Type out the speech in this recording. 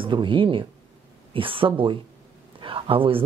С другими и с собой. А вы